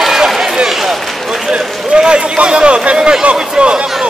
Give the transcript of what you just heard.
도영아 이기고 있어. 도영아 이기고 있어.